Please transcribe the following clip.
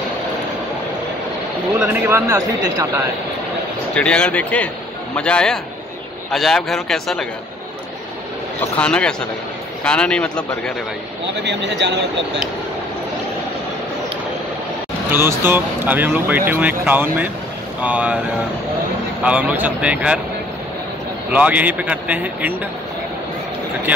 भूख लगने के बाद में असली टेस्ट आता है। चिड़ियाघर देखे, मज़ा आया? अजायब घर में कैसा लगा और खाना कैसा लगा? खाना नहीं मतलब बर्गर है भाई। वहाँ पे भी हम जैसे जानवर उपलब्ध हैं। तो दोस्तों अभी हम लोग बैठे हुए हैं क्राउन में और अब हम लोग चलते हैं घर। ब्लॉग यहीं पे करते हैं एंड, क्योंकि।